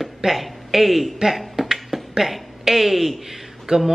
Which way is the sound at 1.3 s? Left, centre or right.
Centre.